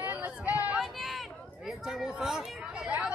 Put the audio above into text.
Let's go. Here, 10 1 4.